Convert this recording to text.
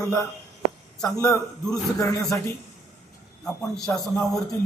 चांगलं दुरुस्त करण्यासाठी आपण शासनावरती.